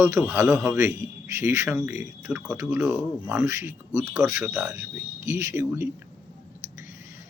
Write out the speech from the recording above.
তো ভালো হবেই, সেই সঙ্গে তোর কতগুলো মানসিক উৎকর্ষতা আসবে। কি সেগুলি?